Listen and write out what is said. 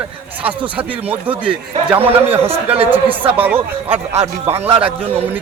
স্বাস্থ্যসাথীর মধ্য দিয়ে যেমন আমি হসপিটালে চিকিৎসা পাবো, আর বাংলার একজন অগ্নি।